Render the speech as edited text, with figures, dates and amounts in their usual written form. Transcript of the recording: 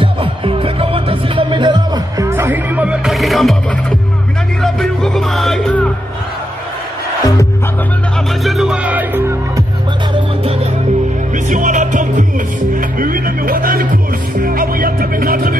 Fekka wonta silla mi derama sa heɗima weltaki kam baba mi nani rabbi koko maay hako melde ama jeluwaay baɗare mon taga mission wala Tom Cruise mi wino mi waɗani course abo yattaɓe nataɓe.